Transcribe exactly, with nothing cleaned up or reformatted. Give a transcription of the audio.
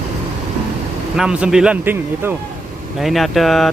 enam sembilan ding itu. Nah, ini ada.